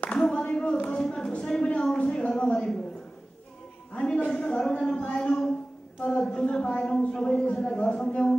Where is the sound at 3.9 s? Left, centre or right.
Left.